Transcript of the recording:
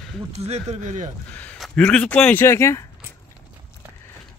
30 litr beryapti. Yurgizib qo'yingchi, aka.